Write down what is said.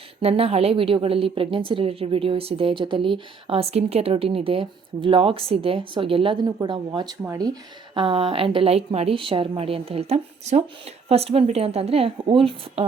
ನನ್ನ ಹಳೆ ವಿಡಿಯೋಗಳಲ್ಲಿ pregnancy related videos ಇದೆ, ಜೊತೆಲಿ skin care routine ಇದೆ, ವ್ಲಾಗ್ಸ್ ಇದೆ. ಸೊ ಎಲ್ಲದನ್ನು ಕೂಡ ವಾಚ್ ಮಾಡಿ ಆ್ಯಂಡ್ ಲೈಕ್ ಮಾಡಿ, ಶೇರ್ ಮಾಡಿ ಅಂತ ಹೇಳ್ತಾ. ಸೊ ಫಸ್ಟ್ ಬಂದುಬಿಟ್ಟು ಅಂತಂದರೆ ವೂಲ್ಫ್.